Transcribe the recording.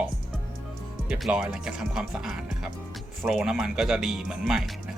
เรียบร้อยหลังจากทำความสะอาดนะครับ flow น้ำมันก็จะดีเหมือนใหม่นะ